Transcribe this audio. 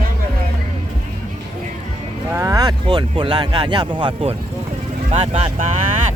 ปาดคนปุ่นร้านค้ายาวไปหอดปุ่น ปาดปาดปาด